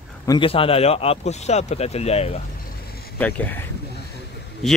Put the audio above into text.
उनके साथ आ जाओ, आपको सब पता चल जाएगा क्या क्या है। ये।